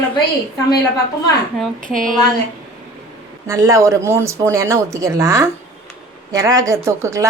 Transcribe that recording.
போய் சமையலை பார்ப்போமா? ஓகே. வாங்க. நல்லா ஒரு 3 ஸ்பூன் எண்ணெய் ஊற்றிக்கிடலாம். எறா தொக்குக்கெல்லாம்.